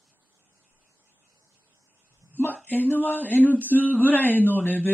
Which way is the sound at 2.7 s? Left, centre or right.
Left.